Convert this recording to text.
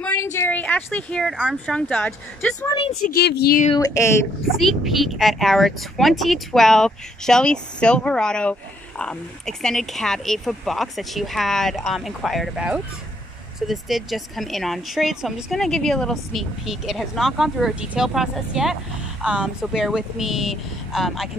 Morning, Jerry. Ashley here at Armstrong Dodge. Just wanting to give you a sneak peek at our 2012 Chevy Silverado extended cab 8-foot box that you had inquired about. So this did just come in on trade, so I'm just going to give you a little sneak peek. It has not gone through our detail process yet, so bear with me. I can